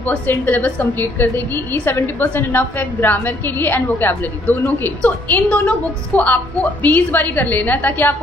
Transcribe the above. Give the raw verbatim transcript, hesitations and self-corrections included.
Percent syllabus complete कर देगी। ये seventy percent enough है ग्रामर के लिए एंड वोकेबलरी दोनों के लिए। तो इन दोनों बुक्स को आपको बीस बारी कर लेना है ताकि आपको।